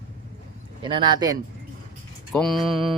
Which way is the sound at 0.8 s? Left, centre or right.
Centre.